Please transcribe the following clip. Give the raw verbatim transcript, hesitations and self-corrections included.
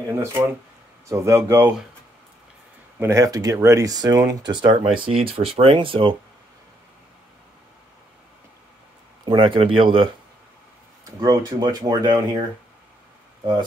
In this one, so they'll go. I'm gonna have to get ready soon to start my seeds for spring, so we're not gonna be able to grow too much more down here. Uh,